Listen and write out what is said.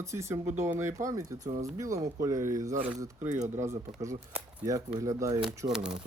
28 вбудованої пам'яті, це у нас в білому кольорі. Зараз відкрию, одразу покажу, як виглядає в чорному.